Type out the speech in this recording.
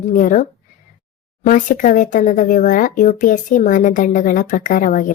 ತಜ್ಞರು. ಮಾಸಿಕ ವೇತನದ ವಿವರ ಯುಪಿಎಸ್ಸಿ ಮಾನದಂಡಗಳ ಪ್ರಕಾರವಾಗಿರುತ್ತದೆ.